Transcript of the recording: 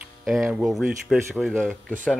And we'll reach basically the center.